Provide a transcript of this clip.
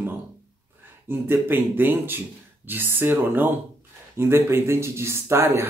Irmão. Independente de ser ou não, independente de estar errado.